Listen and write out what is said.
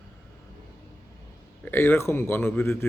এইরকম গণবিরোধী।